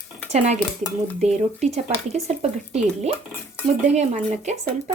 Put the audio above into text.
ಚೆನ್ನಾಗಿರುತ್ತೆ. ಮುದ್ದೆ, ರೊಟ್ಟಿ, ಚಪಾತಿಗೆ ಸ್ವಲ್ಪ ಗಟ್ಟಿ ಇರಲಿ, ಮುದ್ದೆಗೆ ಅನ್ನಕ್ಕೆ ಸ್ವಲ್ಪ.